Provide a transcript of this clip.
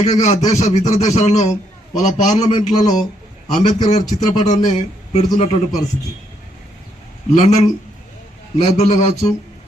ఏకంగా ఇతర దేశాలలో వాళ్ళ పార్లమెంట్లలో అంబేద్కర్ గారి చిత్రపటాన్ని పెడుతున్నటువంటి పరిస్థితి. లండన్ లైబ్రరీలో కావచ్చు,